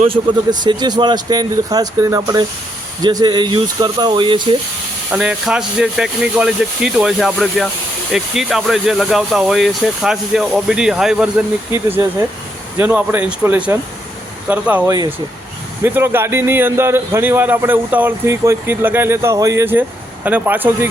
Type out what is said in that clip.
જોઈ શકો છો કે સેચીસવાળા સ્ટેન્ડ ખાસ કરીને આપણે જે છે એ યુઝ કરતા હોઈએ છીએ અને ખાસ જે ટેકનિકવાળી જે કીટ હોય છે આપણે ત્યાં, એ કીટ આપણે જે લગાવતા હોઈએ છીએ. ખાસ જે ઓબીડી હાઈ વર્ઝનની કીટ જે છે, જેનું આપણે ઇન્સ્ટોલેશન કરતા હોઈએ છીએ. મિત્રો, ગાડીની અંદર ઘણીવાર આપણે ઉતાવળથી કોઈ કીટ લગાવી લેતા હોઈએ છીએ અને પાછળથી.